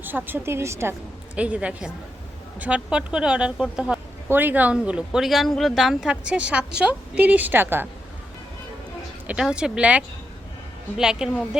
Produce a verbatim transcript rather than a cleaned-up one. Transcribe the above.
সাতশো তিরিশ টাকা। এই যে দেখেন, ঝটপট করে অর্ডার করতে হয়। পরিগাউনগুলো, পরিগাউনগুলোর দাম থাকছে সাতশো তিরিশ টাকা। এটা হচ্ছে ব্ল্যাক, ব্ল্যাকের মধ্যে।